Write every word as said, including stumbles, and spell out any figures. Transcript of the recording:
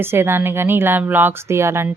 చేసేదాన్ని, కానీ ఇలా వ్లాగ్స్ తీయాలంటే.